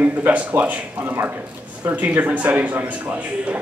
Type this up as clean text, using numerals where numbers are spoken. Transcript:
The best clutch on the market. 13 different settings on this clutch.